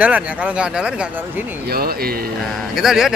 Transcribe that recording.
Andalan ya, kalau nggak andalan nggak taruh sini. Yo, Nah, kita lihat.